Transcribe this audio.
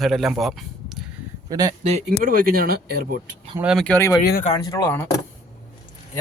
സൈഡെല്ലാം പോകാം. പിന്നെ ഇത് ഇങ്ങോട്ട് പോയി കഴിഞ്ഞാണ് എയർപോർട്ട്. നമ്മൾ മിക്കവാറും ഈ വഴിയൊക്കെ കാണിച്ചിട്ടുള്ളതാണ്.